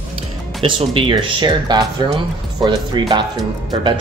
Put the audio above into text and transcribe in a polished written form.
This will be your shared bathroom for the three bedroom.